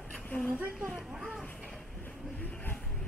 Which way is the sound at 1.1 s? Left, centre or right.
Centre.